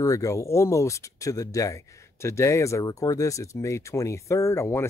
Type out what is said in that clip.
Ago, almost to the day. Today, as I record this, it's May 23rd. I want to